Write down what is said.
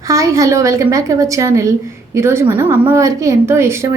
Hi hello welcome back our channel. ఈరోజు మనం అమ్మవారికి ఎంతో ఇష్టమైన